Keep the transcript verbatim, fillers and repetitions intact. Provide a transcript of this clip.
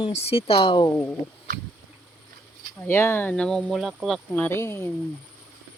Sitaw. Ayan, namumulaklak na rin.